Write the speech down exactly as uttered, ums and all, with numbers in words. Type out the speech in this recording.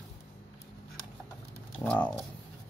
Wow.